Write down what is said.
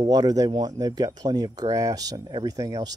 Water they want, and they've got plenty of grass and everything else.